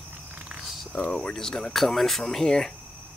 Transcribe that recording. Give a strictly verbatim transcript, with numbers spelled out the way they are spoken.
So we're just gonna come in from here.